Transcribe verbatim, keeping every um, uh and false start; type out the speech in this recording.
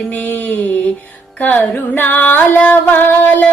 కరుణాలవాల.